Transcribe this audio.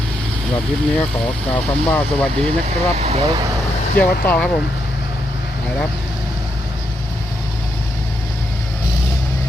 สำหรับคลิปนี้ก็ขอกล่าวคำว่าสวัสดีนะครับ เดี๋ยวเที่ยวกันต่อครับผม ไปแล้วครับ